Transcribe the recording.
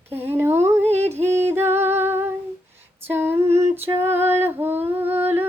কেন এ হৃদয় চঞ্চল হলো?